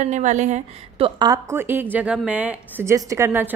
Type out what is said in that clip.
करने वाले हैं तो आपको एक जगह मैं सजेस्ट करना।